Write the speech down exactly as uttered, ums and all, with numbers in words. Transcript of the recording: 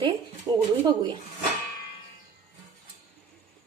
ते उघडून बघूया.